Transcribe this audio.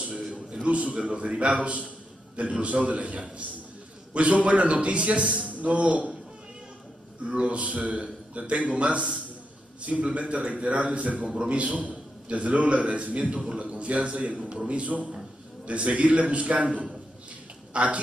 El uso de los derivados del procesado de las llaves. Pues son buenas noticias, no los detengo más, simplemente reiterarles el compromiso, desde luego el agradecimiento por la confianza y el compromiso de seguirle buscando. Aquí.